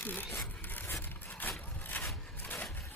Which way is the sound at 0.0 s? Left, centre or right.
Left.